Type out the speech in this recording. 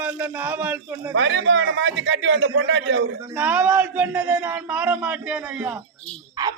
அந்த நாவால் சொன்னது. மருமகனை மாத்தி கட்டி வந்த பொண்டாட்டி அவரு. நாவால் சொன்னதை நான் மாற மாட்டேன் ஐயா.